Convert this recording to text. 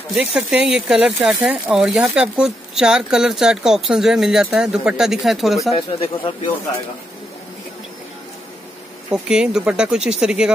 देख सकते हैं ये कलर चार्ट है और यहाँ पे आपको 4 कलर चार्ट का ऑप्शन जो है मिल जाता है। दुपट्टा दिखाए थोड़ा सा। इसमें देखो सर प्योर का आएगा। ओके, दुपट्टा कुछ इस तरीके का।